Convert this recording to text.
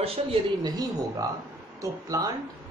यदि नहीं होगा तो प्लांट।